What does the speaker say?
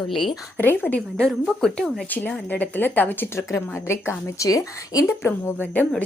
சொல்லி ரேவதி வந்து ரொம்ப குற்ற உணர்ச்சியில அந்த இடத்துல தவிச்சிட்டு இருக்கிற மாதிரி காமிச்சு இந்த ப்ரொமோ வந்து.